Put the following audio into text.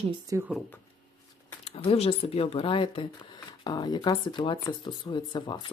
З цих груп. Ви вже собі обираєте, яка ситуація стосується вас.